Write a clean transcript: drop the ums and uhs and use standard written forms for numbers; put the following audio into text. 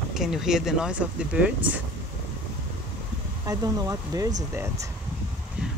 Can you hear the noise of the birds? I don't know what birds is that.